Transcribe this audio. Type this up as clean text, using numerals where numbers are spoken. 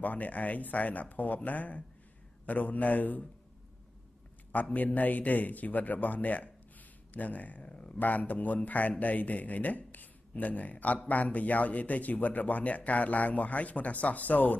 របស់អ្នកឯងសែនអភ័ព្វណា រស់នៅអត់មានន័យទេជីវិតរបស់អ្នកហ្នឹងហើយ បានតម្ងន់ផែនដីទេ ឃើញទេ? ហ្នឹងហើយ អត់បានប្រយោជន៍អីទេជីវិតរបស់អ្នកកើតឡើងមកហើយឈ្មោះថាសោះសូន្យ។